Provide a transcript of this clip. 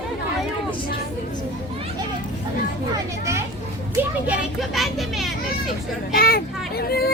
Evet, bir tane de bir mi gerekiyor? Ben demeyenleri seçiyorum. Ben.